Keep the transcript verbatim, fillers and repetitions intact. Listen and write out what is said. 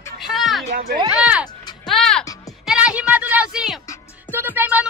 Ah, ah, ah, era a rima do Leozinho. Tudo bem, mano.